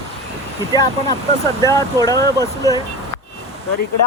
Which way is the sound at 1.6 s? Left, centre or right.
Centre.